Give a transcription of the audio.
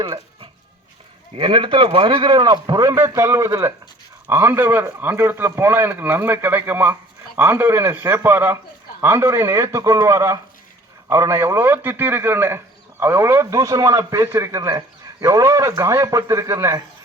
இல்லை. என்னிடத்துல வருகிறவர் நான் புறம்பே தள்ளுவதில்லை. ஆண்டவரிடத்துல போனா எனக்கு நன்மை கிடைக்குமா? ஆண்டவர் என்னை சேர்ப்பாரா? ஆண்டவர் என்னை ஏற்றுக்கொள்வாரா? அவரை நான் எவ்வளோ திட்டி இருக்கிறேன்னு, அவர் எவ்வளோ தூஷணமா நான் பேசியிருக்கிறேன்னு, எவ்வளோ காயப்படுத்திருக்கிறேன்னு.